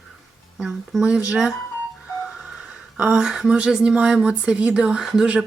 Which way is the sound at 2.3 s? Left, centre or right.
Centre.